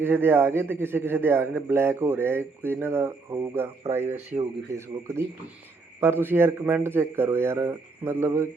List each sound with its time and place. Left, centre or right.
0.0 s a man's voice: centre